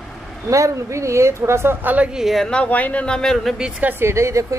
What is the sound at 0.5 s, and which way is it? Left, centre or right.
Speech, right.